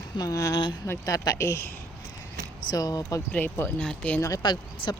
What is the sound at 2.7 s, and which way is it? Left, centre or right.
Speech, left.